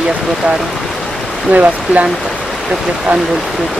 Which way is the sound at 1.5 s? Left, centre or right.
Right.